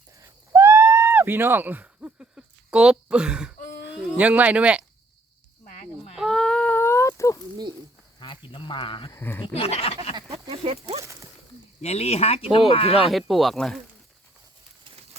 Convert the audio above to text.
พี่น้อง กบ ยังไม่ด้วยแม่ หมากับหมา อ้าวทุ มี หากินน้ำหมา ยายลี่หากิน โพด น้ำหมา พี่น้องเฮ็ดปวกนะ